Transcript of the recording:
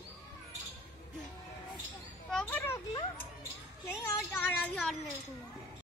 पापा रोक लो। नहीं, और अभी और नहीं रोकना।